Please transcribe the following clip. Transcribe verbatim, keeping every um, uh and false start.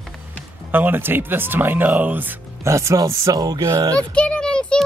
I want to tape this to my nose. That smells so good. Let's get him and see.